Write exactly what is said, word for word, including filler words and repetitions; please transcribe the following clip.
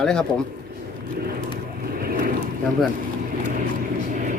เลยครับผม เพื่อน